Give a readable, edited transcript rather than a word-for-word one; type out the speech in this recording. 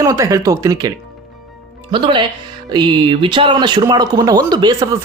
ಅಂತ ಹೇಳ್ತಾ ಹೋಗ್ತೀನಿ ಕೇಳಿ. ಬಂಧುಗಳೇ, ಈ ವಿಚಾರವನ್ನು ಶುರು ಮಾಡೋಕ್ಕೂ ಮುನ್ನ ಒಂದು ಬೇಸರದ.